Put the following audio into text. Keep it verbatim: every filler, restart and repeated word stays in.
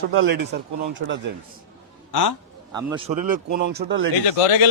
অংশটা লেডিস আর কোন অংশটা জেন্টস? হ্যাঁ, আপনার শরীরের কোন অংশটা লেডিস? এই যে ঘরে গেলে।